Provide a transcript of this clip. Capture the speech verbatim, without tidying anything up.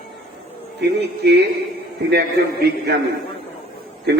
তিনি কে? তিনি একজন বিজ্ঞানী। তিনি।